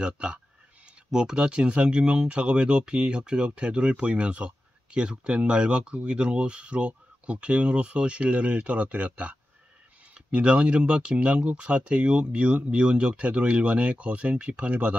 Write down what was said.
졌다. 무엇보다 진상규명 작업에도 비협조적 태도를 보이면서 계속된 말바꾸기 등으로 스스로 국회의원으로서 신뢰를 떨어뜨렸다. 민주당은 이른바 김남국 사태 이후 미온적 태도로 일관해 거센 비판을 받아.